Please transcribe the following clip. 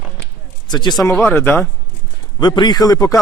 Це ті самовари, да? Ви приїхали поки.